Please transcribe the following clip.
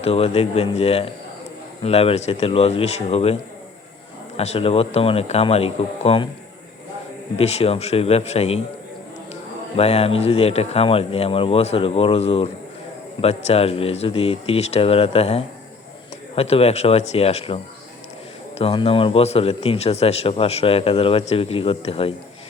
তবে দেখবেন যে লাভের চাইতে লস বেশি হবে। আসলে বর্তমানে কামারি খুব কম, বেশি অংশই ব্যবসায়ী। ভাই, আমি যদি একটা খামার দিই, আমার বছরে বড় জোর বাচ্চা আসবে যদি 30টা বেড়াতে হ্যাঁ, হয়তো বা 100 বাচ্চাই আসলো, তখন আমার বছরে 300, 400, 500, 1000 বাচ্চা বিক্রি করতে হয়।